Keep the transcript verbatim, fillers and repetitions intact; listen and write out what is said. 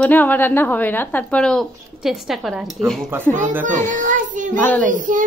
আমার রান্না হবে না, তারপরেও চেষ্টা করা আর কি, ভালো লাগে।